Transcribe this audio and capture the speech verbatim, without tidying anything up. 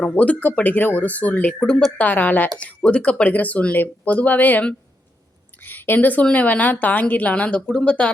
ஒதுக்கப்படுகிற ஒரு சூழ்நிலை, குடும்பத்தாரால் ஒதுக்கப்படுகிற சூழ்நிலை. பொதுவாகவே எந்த சூழ்நிலை வேணால் தாங்கிடலாம். ஆனால் அந்த குடும்பத்தார்.